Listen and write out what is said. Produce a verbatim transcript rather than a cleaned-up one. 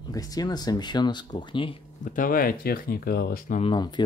Гостиная совмещена с кухней. Бытовая техника в основном.